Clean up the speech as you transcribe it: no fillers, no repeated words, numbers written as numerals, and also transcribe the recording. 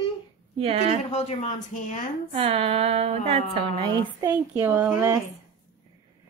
Yeah. You can even hold your mom's hands. Oh, that's so nice. Thank you, Elvis.